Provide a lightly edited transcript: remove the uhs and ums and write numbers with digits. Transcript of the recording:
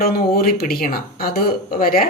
ഒന്ന് ഊറി പിടിക്കണം. അത് വരെ.